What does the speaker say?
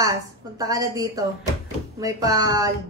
Punta ka na dito. May pa.